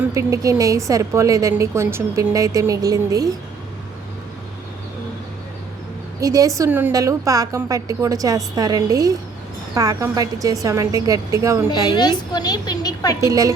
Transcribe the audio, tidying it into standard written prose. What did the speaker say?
పిండికి నెయ్యి సరిపోలేదండి, కొంచెం పిండి అయితే మిగిలింది. ఇదే సున్నుండలు పాకం పట్టి కూడా చేస్తారండి. పాకం పట్టి చేసామంటే గట్టిగా ఉంటాయి. పిల్లలకి.